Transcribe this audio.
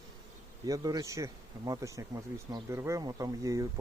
Я, до речі, маточник ми, звісно, обірвемо, там є і